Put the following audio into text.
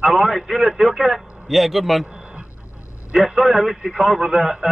I'm alright, Yunus, you okay? Yeah, good man. Yeah, sorry I missed your call, brother.